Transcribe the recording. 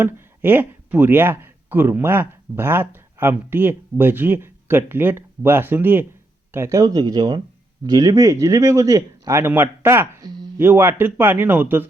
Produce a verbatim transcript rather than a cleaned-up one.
ए पुऱ्या, कुर्मा, भात, आमटी, भजी, कटलेट, बासुंदी, काय काय होतं की जेवण. जिलेबी जिलेबी एक होती आणि मट्टा. हे वाटीत पाणी नव्हतंच.